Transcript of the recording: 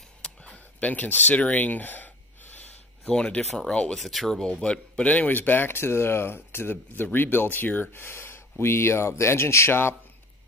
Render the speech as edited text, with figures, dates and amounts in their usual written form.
Been considering going a different route with the turbo, but anyways, back to the rebuild here. We the engine shop.